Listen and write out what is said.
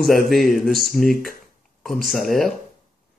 Vous avez le SMIC comme salaire.